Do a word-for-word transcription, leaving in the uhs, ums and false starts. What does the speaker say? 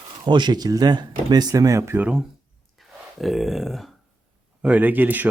O şekilde besleme yapıyorum. Ee, öyle gelişiyor.